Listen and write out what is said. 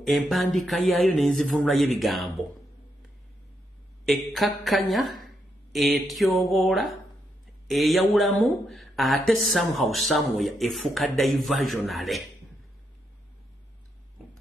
Empandiika yaayo n'enzivunula y'ebigambo ekkakkanya, etyoboola, eyawulamu, ate somehow, somewhere efuuka diversionary.